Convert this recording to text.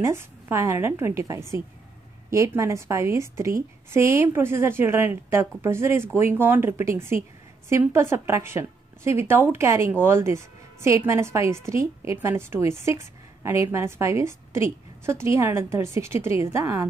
Minus 525. See, 8 minus 5 is 3. Same procedure, children. The procedure is going on repeating. See, simple subtraction. See, without carrying all this. See, 8 minus 5 is 3, 8 minus 2 is 6, and 8 minus 5 is 3. So 363 is the answer.